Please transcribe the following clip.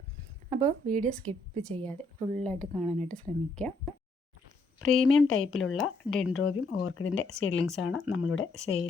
അപ്പോൾ video skip ചെയ്യാതെ ഫുള്ളായിട്ട് കാണാനായിട്ട് ശ്രമിക്കുക. പ്രീമിയം ടൈപ്പിലുള്ള ഡെൻഡ്രോബിയം ഓർക്കിഡിന്റെ സീഡ്ലിങ്സാണ് നമ്മളിവിടെ സെയിൽ.